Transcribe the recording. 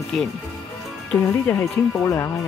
件。仲有呢隻係清補涼啊。